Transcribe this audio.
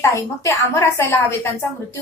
आहे. मग ते अमर असायला हवे, त्यांचा मृत्यू.